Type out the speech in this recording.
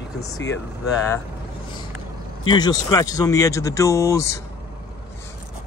You can see it there. Usual scratches on the edge of the doors.